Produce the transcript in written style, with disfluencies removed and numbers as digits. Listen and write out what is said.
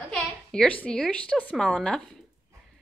Okay. You're still small enough.